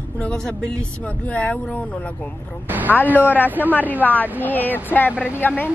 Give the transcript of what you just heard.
Una cosa bellissima, 2 euro, non la compro. Allora, siamo arrivati e cioè praticamente.